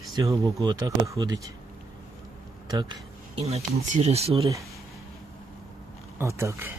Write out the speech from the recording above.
З цього боку отак виходить. Так. І на кінці ресори отак.